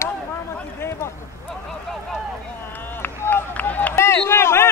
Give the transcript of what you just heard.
Mama ti deba.